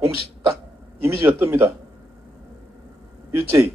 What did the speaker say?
공식 딱 이미지가 뜹니다. 일제히.